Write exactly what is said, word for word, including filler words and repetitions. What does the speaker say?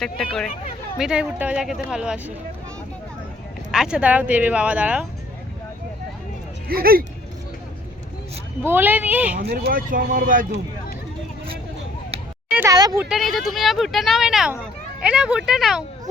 একটা করে মিঠাই ভুট্টা ভাজা খেতে ভালোবাসে। আচ্ছা দাঁড়াও, দেবে বাবা, দাঁড়াও বলে নিয়ে। আমের গলায় চ মারবো একদম। দাদা ভুট্টা নিয়েছো, তুমি না ভুট্টা নাও, এ নাও, এ নাও ভুট্টা নাও।